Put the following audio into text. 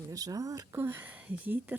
Жарко, вітер.